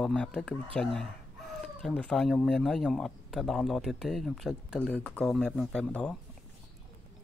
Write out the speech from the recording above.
Map ទៅគឺវាចេញហើយ។អញ្ចឹងដោយសារខ្ញុំមានហើយខ្ញុំអត់ទៅ download ទៀតទេខ្ញុំចុចទៅលើ Google Map ហ្នឹងតែម្ដង។